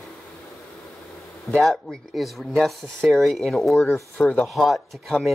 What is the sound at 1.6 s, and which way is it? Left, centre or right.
Speech, centre.